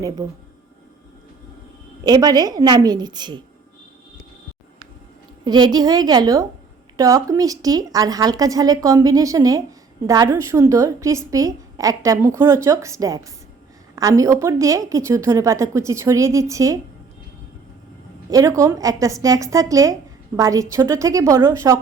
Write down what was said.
নেব। এবারে নামিয়ে নিচ্ছি। রেডি হয়ে গেল টক মিষ্টি আর হালকা ঝালের কম্বিনেশনে দারুণ সুন্দর ক্রিস্পি একটা মুখরোচক স্ন্যাক্স। আমি ওপর দিয়ে কিছু ধনেপাতা কুচি ছড়িয়ে দিচ্ছি। এরকম একটা স্ন্যাক্স থাকলে বাড়ির ছোট থেকে বড়।